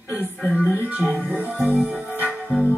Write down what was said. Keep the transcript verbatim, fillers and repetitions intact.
Is the Legion.